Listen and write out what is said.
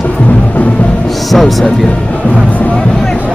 So, so beautiful.